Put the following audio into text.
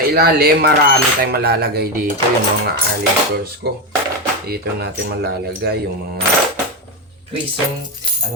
Ilalim, marami tayong malalagay dito yung mga alien source ko. Dito natin malalagay yung mga prison, ano.